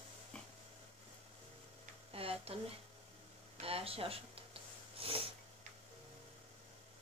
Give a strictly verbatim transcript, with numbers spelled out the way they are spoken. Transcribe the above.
Ää, tänne. Ää, se osoittaa.